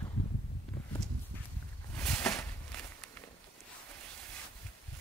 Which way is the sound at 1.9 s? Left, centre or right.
Centre.